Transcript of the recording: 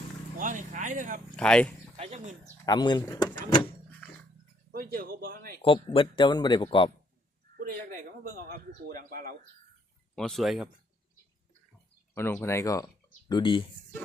หัวนี่ขายเลยครับ ขาย ขายจักหมื่น 30,000 30,000เฮ้ยเจอเขาบอกข้างใน ครบเบิดแต่มันไม่ได้ประกอบ ผู้ใดอยากได้ก็มาเบิ่งเอาครับอยู่โกดังปลาเหลา หัวสวยครับมานงภายในก็ดูดี